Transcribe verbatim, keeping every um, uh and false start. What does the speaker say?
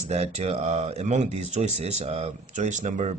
That uh, among these choices, uh, choice number